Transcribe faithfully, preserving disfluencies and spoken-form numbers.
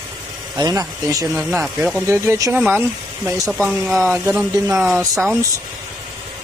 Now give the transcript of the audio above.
Ayun na, tensioner na. Pero kung dire-diretso naman, may isa pang uh, ganun din na sounds.